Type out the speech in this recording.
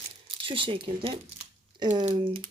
Şu şekilde.